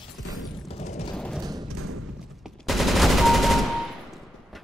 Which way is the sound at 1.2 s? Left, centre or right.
Centre.